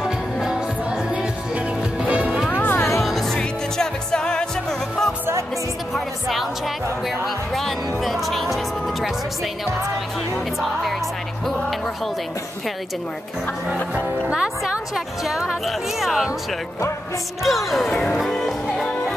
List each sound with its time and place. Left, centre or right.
0.0 s music: centre
2.5 s music: left
3.0 s music: centre
10.3 s speech: centre
13.9 s speech: right
14.7 s speech: centre
17.4 s speech: centre
18.1 s music: centre